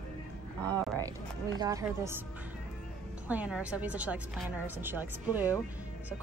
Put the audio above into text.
All right, we got her this planner. Sophie said she likes planners and she likes blue. So